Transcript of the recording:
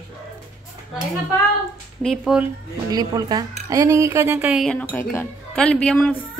Kain na pa. Lipol. Maglipol ka. Ayan, hingi ka dyan kay, ano, kay Carl. Carl, bigyan mo ng.